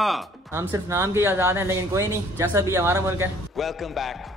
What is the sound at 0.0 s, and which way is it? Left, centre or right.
Speech, centre.